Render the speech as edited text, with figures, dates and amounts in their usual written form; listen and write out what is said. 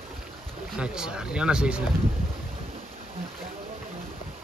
சரியான சைஸுங்க.